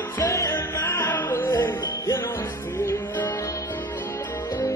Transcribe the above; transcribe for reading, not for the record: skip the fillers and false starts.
Turn my way, you know I still.